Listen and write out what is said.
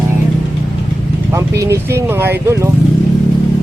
Pang-finishing mga idol, oh.